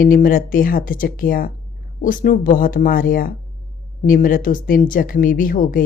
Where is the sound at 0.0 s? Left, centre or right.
Left.